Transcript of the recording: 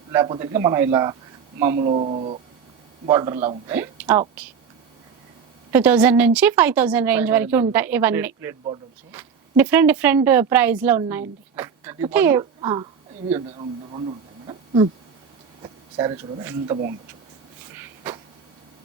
లేకపోతే ఇంకా మన ఇలా మామూలు బార్డర్ లా ఉంటాయి. ఓకే, 2000 నుంచి 5000 రేంజ్ వరకు ఉంటాయి ఇవన్నీ. Plate borders. Different different price లో ఉన్నాయండి. ఓకే. ఇవి ఉంటాయి, రెండు రెండు ఉంటాయి మేడం. శారీ చూడండి, ఎంత బాగుంటుంది చూడండి.